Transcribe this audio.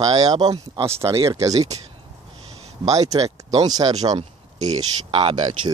Pályába, aztán érkezik Bytrek, Don Serzsan és Ábel Cső.